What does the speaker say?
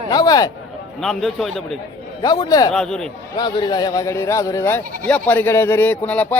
नाव काय? नामदेव शिवाजी दबडे. गाव कुठलं? राजुरी. राजुरी जाय. या गाडी राजुरी जाय. या परीकडे जरी कुणाला.